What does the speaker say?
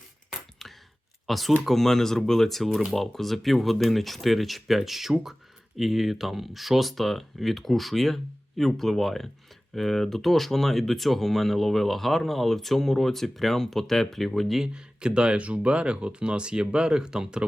А сурка в мене зробила цілу рибалку. За півгодини 4 чи 5 щук, і там шоста відкушує і впливає. До того ж, вона і до цього в мене ловила гарно, але в цьому році прям по теплій воді кидаєш в берег. От в нас є берег, там трава.